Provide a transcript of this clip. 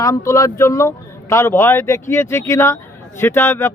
নাম তোলার জন্য তার ভয় দেখিয়েছে কিনা সেটা।